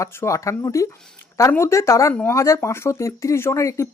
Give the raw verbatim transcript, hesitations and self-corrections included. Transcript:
সাতশো আটান্নটি। তার মধ্যে তারা ন হাজার পাঁচশো তেত্রিশ জনের একটি।